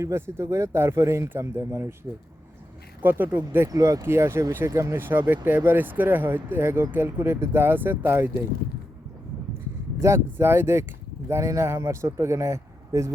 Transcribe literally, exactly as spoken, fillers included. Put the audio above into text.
নির্বাচিত করে তারপরে ইনকাম দেয় মানুষের। কতটুক দেখলো কি আসে বিষয় কেমনি সব একটা এভারেজ করে হয়তো এগো ক্যালকুলেট যা আছে তাই দেয়। যাক যাই দেখ, জানি না আমার ছোট্ট কেন ফেসবুক।